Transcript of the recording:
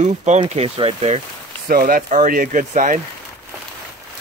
Phone case right there. So that's already a good sign.